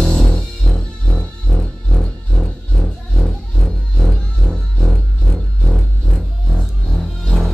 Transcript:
(no speech)